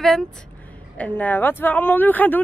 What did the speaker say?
Gewend. En wat we allemaal nu gaan doen.